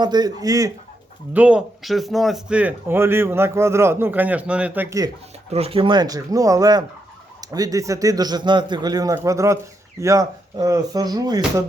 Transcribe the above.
І до 16 голів на квадрат. Ну, звісно, не таких, трошки менших. Ну, але від 10 до 16 голів на квадрат я сажу і саджу.